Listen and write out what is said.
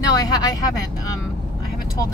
No, I haven't. I haven't told